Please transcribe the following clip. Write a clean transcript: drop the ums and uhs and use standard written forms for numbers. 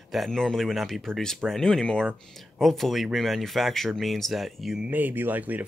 that normally would not be produced brand new anymore. Hopefully, remanufactured means that you may be likely to